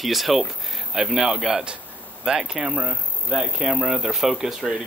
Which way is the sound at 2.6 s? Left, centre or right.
Right.